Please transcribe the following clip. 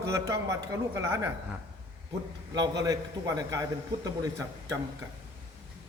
เกิดจองบัตรกับลูกกับหลานน่ะ ฮะ พุทธเราก็เลยทุกวันกลายเป็นพุทธบริษัทจำกัด